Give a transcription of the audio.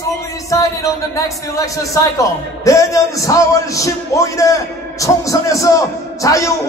Will be decided on the next election cycle. 내년 4월 15일에 총선에서 자유.